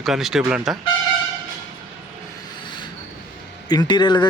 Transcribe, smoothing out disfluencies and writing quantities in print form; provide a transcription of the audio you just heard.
Constable అంట. Interior అయితే.